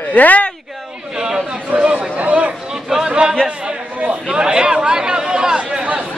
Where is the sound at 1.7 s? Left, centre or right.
Right.